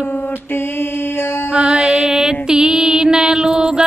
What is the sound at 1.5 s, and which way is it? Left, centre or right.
Music, centre.